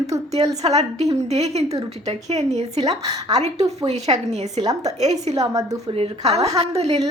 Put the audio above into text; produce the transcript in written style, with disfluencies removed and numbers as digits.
কিন্তু তেল ছাড়া ডিম দিয়ে কিন্তু রুটিটা খেয়ে নিয়েছিলাম, আর একটু পুঁই শাক নিয়েছিলাম। তো এই ছিল আমার দুপুরের খাওয়া। আলহামদুলিল্লাহ।